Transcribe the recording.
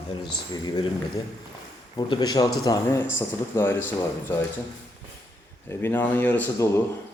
Henüz bilgi verilmedi. Burada 5-6 tane satılık Dairesi var müteahhitin. Binanın yarısı dolu.